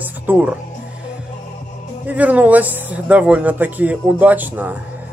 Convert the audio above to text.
В тур. И вернулась довольно-таки удачно.